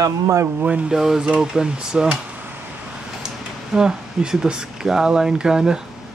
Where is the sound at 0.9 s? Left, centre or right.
Centre.